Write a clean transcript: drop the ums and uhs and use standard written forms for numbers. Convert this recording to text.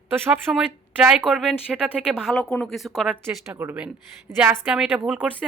তো সব সময় ট্রাই করবেন সেটা থেকে ভালো কোনো কিছু করার চেষ্টা করবেন, যে আজকে আমি এটা ভুল করছি,